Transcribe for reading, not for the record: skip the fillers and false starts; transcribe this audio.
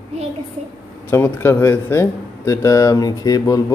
হয়ে গেছে, চমৎকার হয়েছে। তো এটা আমি খেয়ে বলবো।